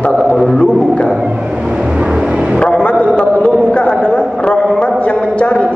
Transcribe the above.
Tatlubuka. Rahmatun tatlubuka adalah rahmat yang mencari.